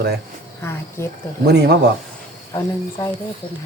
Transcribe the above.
ใด 57ตัวเดียว มื้อนี้มาบอก เอาหนึ่งใส่เด้อเป็น